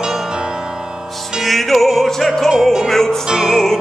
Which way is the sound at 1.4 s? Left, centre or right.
Centre.